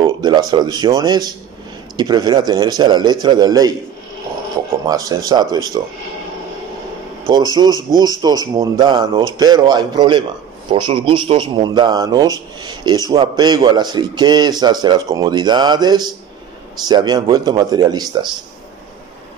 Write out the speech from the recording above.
De las tradiciones y preferían atenerse a la letra de la ley. Un poco más sensato esto. Por sus gustos mundanos, pero hay un problema. Por sus gustos mundanos y su apego a las riquezas y las comodidades, se habían vuelto materialistas.